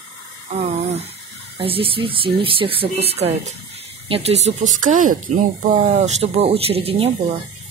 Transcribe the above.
А здесь, видите, не всех запускают. Нет, то есть запускают, но чтобы очереди не было.